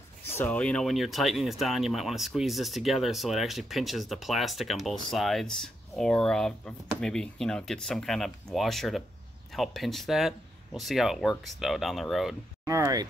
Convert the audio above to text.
So, you know, when you're tightening this down, you might want to squeeze this together so it actually pinches the plastic on both sides. Or maybe, you know, get some kind of washer to help pinch that. We'll see how it works, though, down the road. All right.